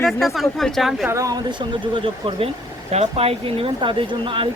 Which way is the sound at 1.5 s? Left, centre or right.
Right.